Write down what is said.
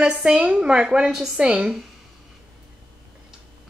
Sing? Mark, why don't you sing?